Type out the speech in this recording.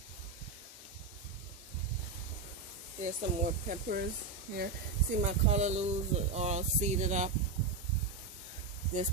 There's some more peppers here. See, my callaloo are all seeded up. There's